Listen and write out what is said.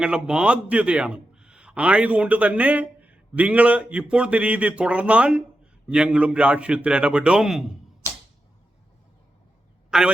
ഞങ്ങളുടെ ബാധ്യതയാണ്. ആയതുകൊണ്ട് തന്നെ നിങ്ങൾ ഇപ്പോഴത്തെ രീതി തുടർന്നാൽ ഞങ്ങളും രാഷ്ട്രീയത്തിൽ ഇടപെടും.